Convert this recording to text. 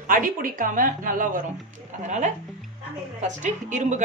அடி பிடிக்காம நல்லா வரும். அதனால ஃபர்ஸ்ட் இரும்பு.